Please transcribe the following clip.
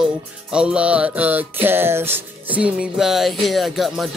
A lot of cash. See me right here, I got my